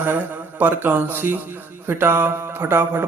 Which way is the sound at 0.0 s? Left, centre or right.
Right.